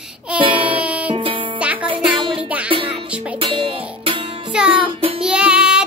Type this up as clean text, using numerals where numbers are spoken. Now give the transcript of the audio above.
And Sacco's not really that much my favorite. So yeah.